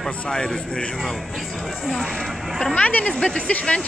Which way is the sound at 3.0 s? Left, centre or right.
Left.